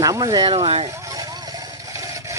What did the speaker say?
Hỏng bánh xe luôn rồi.